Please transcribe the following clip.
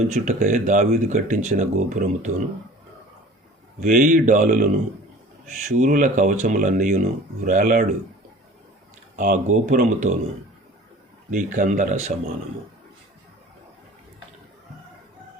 ఉంచుటకై దావీదు కట్టించిన గోపురముతోను 1000 డాలులను శూరుల కవచములన్నీయును వ్రేలాడు ఆ గోపురముతోను నీ కందర సమానము.